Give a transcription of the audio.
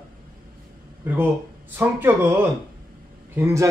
그리고 성격은 굉장히